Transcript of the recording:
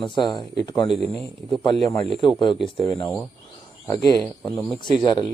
ಸಹ ಇಟ್ಕೊಂಡಿದ್ದೀನಿ. ಇದು ಪಲ್ಯ ಮಾಡಲಿಕ್ಕೆ ಉಪಯೋಗಿಸ್ತೇವೆ ನಾವು. ಹಾಗೆ ಒಂದು ಮಿಕ್ಸಿ ಜಾರಲ್ಲಿ.